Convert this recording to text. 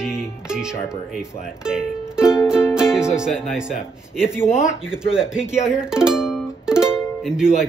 G, G sharp, or A flat, A. Gives us that nice F. If you want, you can throw that pinky out here and do like